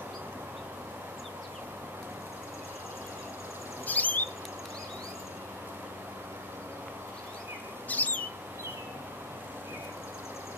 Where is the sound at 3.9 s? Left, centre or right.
Left.